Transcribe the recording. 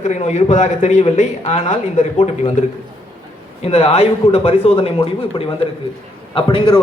சர்க்கரை நோய் இருப்பதாக தெரியவில்லை, ஆனால் இந்த ரிப்போர்ட் இப்படி வந்திருக்கு, இந்த ஆய்வுக்கூட பரிசோதனை முடிவு இப்படி வந்திருக்கு அப்படிங்கிற.